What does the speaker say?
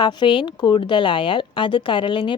Caffeine കൂടുതലായാൽ അത് കരളിനെ.